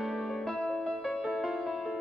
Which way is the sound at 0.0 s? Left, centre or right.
Centre.